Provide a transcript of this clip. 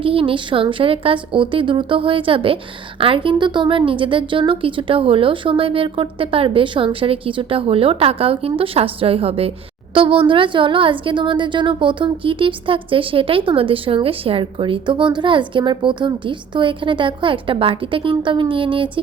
গৃহিণীর সংসারের কাজ অতি দ্রুত হয়ে যাবে, আর কিন্তু তোমরা নিজেদের জন্য কিছুটা হলেও সময় বের করতে পারবে, সংসারে কিছুটা হলেও টাকাও কিন্তু সাশ্রয় হবে। তো বন্ধুরা চলো আজকে তোমাদের জন্য প্রথম কি টিপস থাকছে সেটাই তোমাদের সঙ্গে শেয়ার করি। তো বন্ধুরা আজকে আমার প্রথম টিপস, তো এখানে দেখো একটা বাটিতে কিন্তু আমি নিয়ে নিয়েছি।